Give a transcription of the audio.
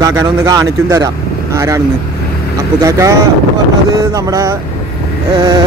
കാക്കാനൊന്ന് കാണിച്ചും തരാം ആരാണെന്ന്. അപ്പുക്കാക്ക എന്ന് പറഞ്ഞത് നമ്മുടെ